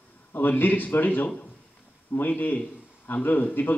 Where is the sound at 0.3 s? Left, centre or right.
Left.